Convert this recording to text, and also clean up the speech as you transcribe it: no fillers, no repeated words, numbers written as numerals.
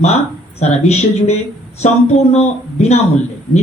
মা সারা বিশ্ব জুড়ে সম্পূর্ণ বিনামূল্যে।